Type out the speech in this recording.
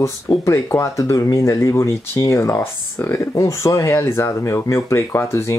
O Play 4 dormindo ali bonitinho, nossa, velho. Um sonho realizado, meu Play 4zinho.